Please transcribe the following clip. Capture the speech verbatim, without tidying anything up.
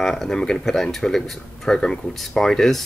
Uh, and then we're going to put that into a little program called Spiders.